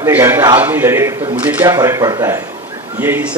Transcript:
अपने घर में आग नहीं लगे तब तक मुझे क्या फर्क पड़ता है, ये इस।